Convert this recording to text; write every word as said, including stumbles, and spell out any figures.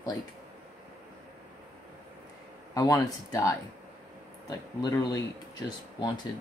Like, I wanted to die. Like, literally just wanted.